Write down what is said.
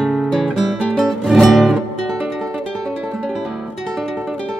(no speech)